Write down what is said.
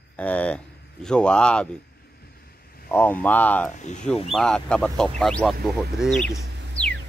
Joabe, Omar, Gilmar, Caba Topado do Alto do Rodrigues.